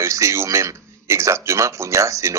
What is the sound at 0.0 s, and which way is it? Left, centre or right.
A man's voice, right.